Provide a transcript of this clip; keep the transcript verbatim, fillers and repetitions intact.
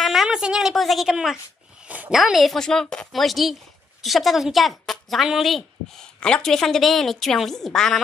Maman, monseigneur, il est pas aux aguets comme moi. Non, mais franchement, moi je dis, tu chopes ça dans une cave, ils ont rien demandé. Alors que tu es fan de B M et que tu as envie, bah maman.